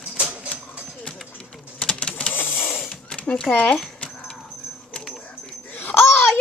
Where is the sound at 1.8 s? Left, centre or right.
Centre.